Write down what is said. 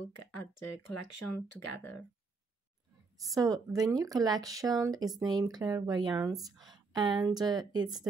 Look at the collection together. So the new collection is named Clairvoyance, and it's the